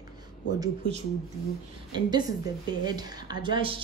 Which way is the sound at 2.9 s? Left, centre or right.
Centre.